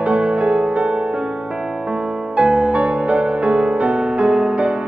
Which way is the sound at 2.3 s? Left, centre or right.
Right.